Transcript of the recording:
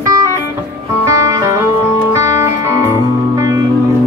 (no speech)